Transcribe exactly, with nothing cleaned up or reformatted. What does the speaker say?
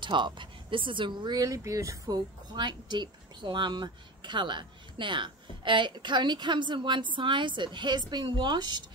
Top. This is a really beautiful, quite deep plum color. Now, uh, it only comes in one size. It has been washed.